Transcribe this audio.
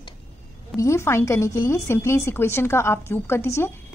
ये फाइंड करने के लिए सिंपली इस इक्वेशन का आप क्यूब कर दीजिए।